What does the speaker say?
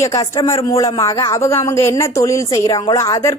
customer மூலமாக அவங்க அவங்க என்ன தொழில் செய்யறாங்களோ அதற்கு